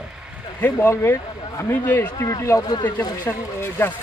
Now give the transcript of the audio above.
हे ball weight आम्ही जे STBT लावतो त्याच्यापेक्षा जास्त.